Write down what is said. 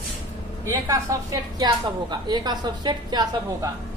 ए का सबसेट क्या सब होगा, ए का सबसेट क्या सब होगा?